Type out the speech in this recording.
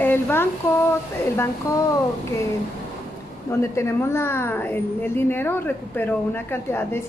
El banco donde tenemos el dinero recuperó una cantidad de